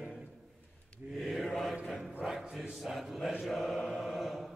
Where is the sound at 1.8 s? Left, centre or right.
Centre.